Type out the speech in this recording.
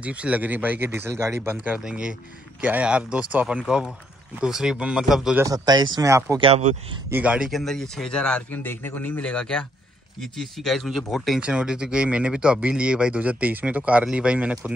अजीब सी लग रही भाई कि डीजल गाड़ी बंद कर देंगे क्या यार दोस्तों। अपन को अब दूसरी मतलब 2027 में आपको क्या अब ये गाड़ी के अंदर ये 6000 RPM देखने को नहीं मिलेगा क्या? ये चीज़ की गाइस मुझे बहुत टेंशन हो रही थी कि मैंने भी तो अभी ली है भाई, 2023 में तो कार ली भाई मैंने खुद।